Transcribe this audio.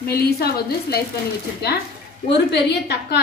மெலிசாக வந்து ஸ்லைஸ் பண்ணி வச்சுருக்கேன். ஒரு பெரிய தக்காளி.